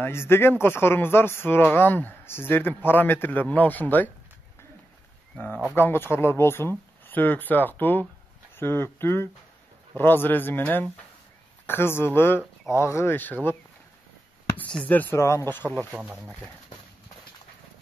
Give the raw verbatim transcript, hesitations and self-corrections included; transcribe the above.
Издеген кочкоруңуздар, сураган сиздердин параметрлер мына ушундай. Афган кочкорлор болсун, сөөк сыяктуу, сөөктүү, разрези менен, кызылы, агы иши кылып, сиздер сураган кочкорлор, туугандар, мынакей.